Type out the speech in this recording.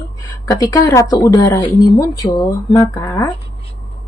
Ketika Ratu Udara ini muncul, maka